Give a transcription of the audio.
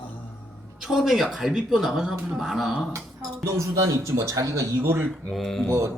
처음에 야 갈비뼈 나간 사람들도 많아. 운동수단이 있지 뭐 자기가 이거를 뭐.